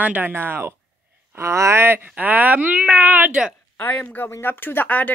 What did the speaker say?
Now. I am mad! I am going up to the attic.